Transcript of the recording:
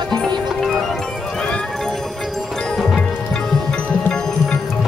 (no speech)